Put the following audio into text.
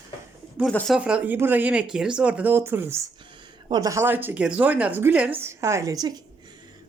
Burada sofra, burada yemek yeriz, orada da otururuz. Orada halay çekeriz, oynarız, güleriz ailecek.